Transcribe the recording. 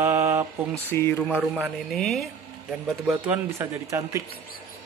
Fungsi rumah-rumahan ini dan batu-batuan bisa jadi cantik.